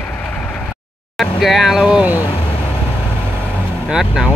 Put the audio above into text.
Hết ga luôn. Hết nổi.